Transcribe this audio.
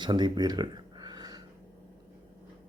சந்திப்பீர்கள்.